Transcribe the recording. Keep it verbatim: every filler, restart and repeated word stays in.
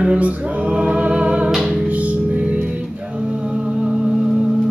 Gaismiņā.